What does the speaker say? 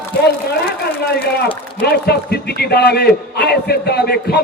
দল দাঁড়াক আর নাই দাঁড়াক, নওশাদ সিদ্দিকী দাঁড়াবে, আইএসএফ দাঁড়াবে।